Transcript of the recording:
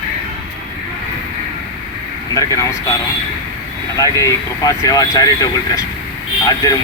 అందరికీ నమస్కారం. అలాగే ఈ కృపా సేవా చారిటబుల్ ట్రస్ట్ ఆధ్వర్యం.